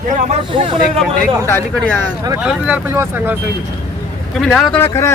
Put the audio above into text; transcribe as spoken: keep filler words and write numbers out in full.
एक मिनिट, एक मिनिट, अलीकडे या. त्याला खर्च द्यायला पाहिजे सांगा तुम्ही. तुम्ही न्याय होता ना खरं.